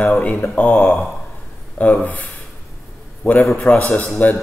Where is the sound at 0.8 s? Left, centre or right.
Centre.